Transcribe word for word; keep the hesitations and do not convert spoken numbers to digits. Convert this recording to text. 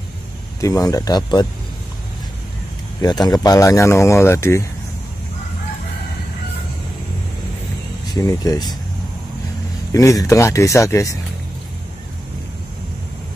Timbang ndak dapat. Kelihatan kepalanya nongol tadi. Sini guys. Ini di tengah desa guys.